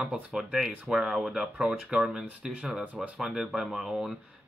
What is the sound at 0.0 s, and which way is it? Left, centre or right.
Speech, centre.